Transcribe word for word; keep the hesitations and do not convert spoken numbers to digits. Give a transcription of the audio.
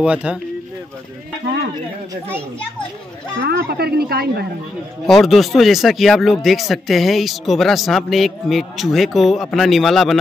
हुआ था। हाँ हाँ पकड़ के निकाल बाहर। और दोस्तों जैसा कि आप लोग देख सकते हैं, इस कोबरा सांप ने एक चूहे को अपना निवाला बना।